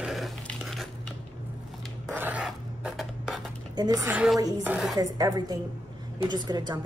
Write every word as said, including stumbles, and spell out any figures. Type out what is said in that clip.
And this is really easy because everything, you're just gonna dump